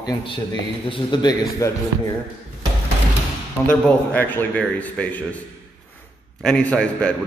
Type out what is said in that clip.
This is the biggest bedroom here. Well, they're both actually very spacious. Any size bed would